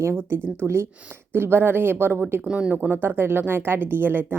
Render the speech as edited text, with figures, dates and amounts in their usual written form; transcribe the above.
হতি দিন তুলি, তুলবার হরে হে বরবটি কোনো অন্য কোনো তরকারি লগে কাটি দিয়ে লাইতো।